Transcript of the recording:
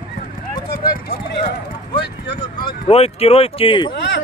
रोहित की, रोहित की।